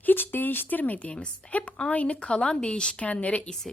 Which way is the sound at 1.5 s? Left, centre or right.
Left.